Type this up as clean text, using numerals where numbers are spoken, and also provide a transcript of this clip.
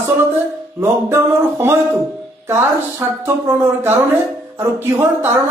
আচলতে লকডাউনৰ সময়তো কাৰ স্বাৰ্থ পূৰণৰ কাৰণে আৰু কিহৰ তাড়না?